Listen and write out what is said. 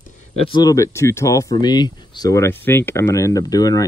That's a little bit too tall for me, so what I think I'm gonna end up doing right